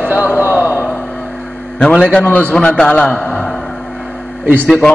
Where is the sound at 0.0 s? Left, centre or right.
Right.